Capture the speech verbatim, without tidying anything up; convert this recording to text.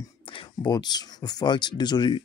But for fact, this only.